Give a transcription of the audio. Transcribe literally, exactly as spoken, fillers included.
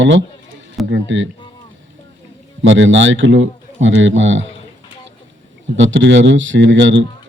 అటువంటి మరి నాయకులు, మరి మా దత్తుడు గారు, శ్రీని గారు.